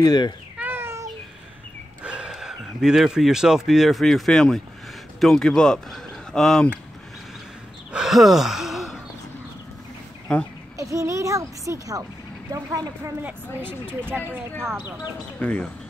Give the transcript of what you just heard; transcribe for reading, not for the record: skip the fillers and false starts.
Be there. Be there for yourself, be there for your family. Don't give up. Huh? If you need help, seek help. Don't find a permanent solution to a temporary problem. There you go.